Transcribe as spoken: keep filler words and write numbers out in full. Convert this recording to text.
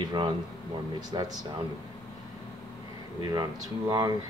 Leave it on, more makes that sound. Leave it on too long.